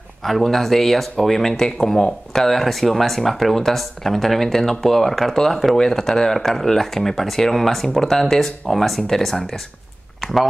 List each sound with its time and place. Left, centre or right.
0.2 s speech: centre
2.4 s speech: centre